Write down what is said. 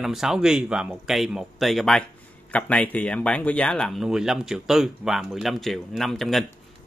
256 GB và một cây 1 TB. Cặp này thì em bán với giá là 15 triệu tư và 15 triệu 500 nghìn.